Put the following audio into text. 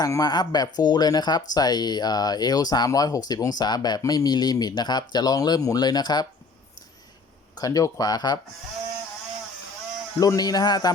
สั่งมา up แบบ full เลยนะครับ ใส่เอว360 องศาแบบไม่มี limit นะครับ จะลองเริ่มหมุนเลยนะครับ คันโยกขวาครับ รุ่นนี้นะฮะตาม